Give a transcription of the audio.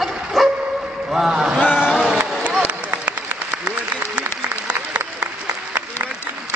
Wow.